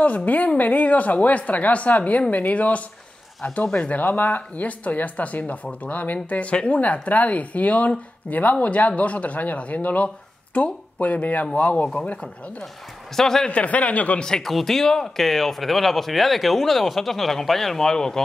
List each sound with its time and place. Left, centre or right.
0.0 s speech: left
3.9 s speech: left
13.1 s speech: centre
13.5 s speech: left
14.4 s speech: centre